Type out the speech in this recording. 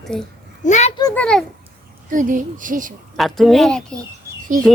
না, তুই দি শিশু। আর তুমি? শিশু।